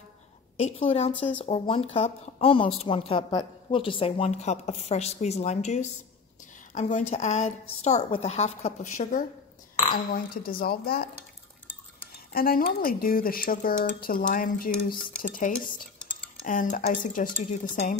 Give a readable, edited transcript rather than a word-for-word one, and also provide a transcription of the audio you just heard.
8 fluid ounces or 1 cup, almost 1 cup, but we'll just say 1 cup of fresh squeezed lime juice. I'm going to start with a half cup of sugar. I'm going to dissolve that. And I normally do the sugar to lime juice to taste, and I suggest you do the same.